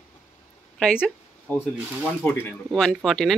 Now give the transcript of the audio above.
Price? House use 149. 149.